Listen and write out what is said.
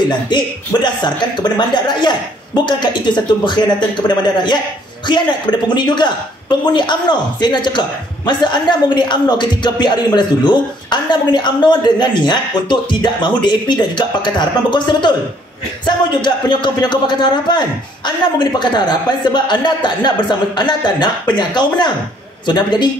Dilantik berdasarkan kepada mandat rakyat. Bukankah itu satu pengkhianatan kepada mandat rakyat? Khianat kepada pengundi juga. Pengundi UMNO, saya nak cakap, masa anda mengundi UMNO ketika PRU 15 dulu, anda mengundi UMNO dengan niat untuk tidak mahu DAP dan juga Pakatan Harapan berkuasa, betul? Sama juga penyokong-penyokong Pakatan Harapan. Anda mengundi Pakatan Harapan sebab anda tak nak bersama, anda tak nak penyakau menang. So, apa jadi?